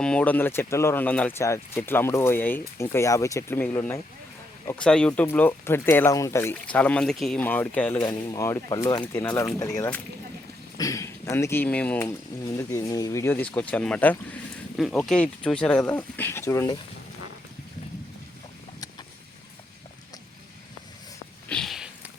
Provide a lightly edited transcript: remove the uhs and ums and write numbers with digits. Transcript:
300 చెట్లలో 200 చెట్లు అమ్ముడు పోయాయి. ఇంకా 50 చెట్లు మిగిలి ఉన్నాయి. ఒకసారి యూట్యూబ్లో పెడితే ఎలా ఉంటుంది, చాలామందికి మామిడికాయలు కానీ మామిడి పళ్ళు కానీ తినాలని ఉంటుంది కదా. అందుకే మేము ముందుకు ఈ వీడియో తీసుకొచ్చాను అనమాట. ఓకే, చూశారు కదా, చూడండి.